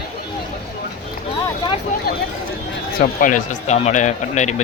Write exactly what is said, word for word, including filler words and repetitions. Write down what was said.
ચપ્પલ સસ્તા મળે, કટલેરી.